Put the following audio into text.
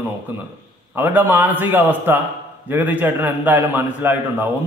നോക്കുന്നത്. അവരുടെ മാനസികാവസ്ഥ ജഗതി ചേട്ടൻ എന്തായാലും മനസ്സിലായിട്ടുണ്ടാവും.